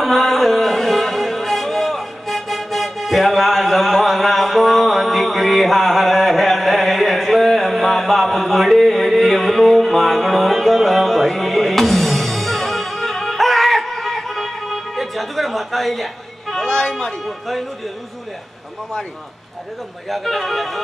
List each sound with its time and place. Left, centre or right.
0.0 s music: centre
16.6 s a sound: centre
17.0 s speech: centre
20.1 s speech: centre